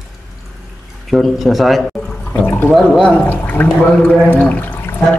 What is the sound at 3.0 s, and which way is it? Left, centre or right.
Speech, centre.